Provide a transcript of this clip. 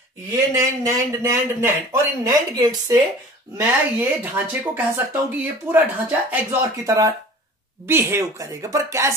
ये NAND NAND NAND NAND, और इन NAND gate से मैं ये ढांचे को कह सकता हूं कि ये पूरा ढांचा एक्सॉर की तरह बिहेव करेगा। पर कैसे?